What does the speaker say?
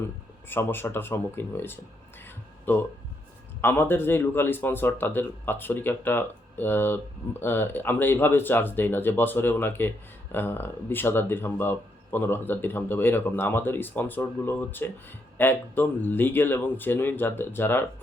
সমস্যাটার সম্মুখীন হয়েছেন। তো আমাদের যে লোকাল স্পন্সর, তাদের বাৎসরিক একটা আমরা এইভাবে চার্জ দেই না যে বছরে ওনাকে 20,000 দিরহাম বা 15,000 দিরহাম দেবো, এরকম না। আমাদের স্পন্সরগুলো হচ্ছে একদম লিগেল এবং জেনুইন, যারা।